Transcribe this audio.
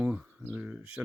Ще.